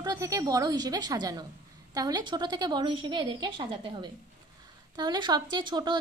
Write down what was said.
থেকে বড় হিসেবে সাজানো। তাহলে ছোট থেকে বড় হিসেবে এদেরকে সাজাতে হবে। তাহলে সবচেয়ে ছোট।